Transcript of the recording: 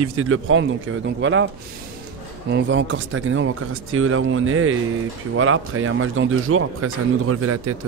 Éviter de le prendre, donc voilà. On va encore stagner, on va encore rester là où on est. Et puis voilà, après il y a un match dans 2 jours. Après, c'est à nous de relever la tête.